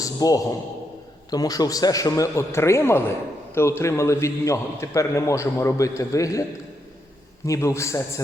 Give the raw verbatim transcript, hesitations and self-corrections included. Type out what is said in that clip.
З Богом. Тому що все, що ми отримали, то отримали від Нього. І тепер не можемо робити вигляд, ніби все це.